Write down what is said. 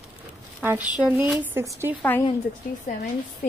Actually 65 and 67.